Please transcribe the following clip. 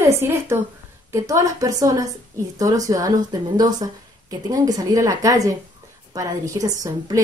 Decir esto? Que todas las personas y todos los ciudadanos de Mendoza que tengan que salir a la calle para dirigirse a sus empleos,